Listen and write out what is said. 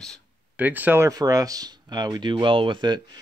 Big seller for us. We do well with it.